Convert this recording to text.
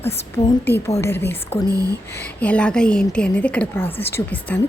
ఒక spoon tea powder వేసుకొని ఎలాగ ఏంటి అనేది ఇక్కడ ప్రాసెస్ చూపిస్తాను.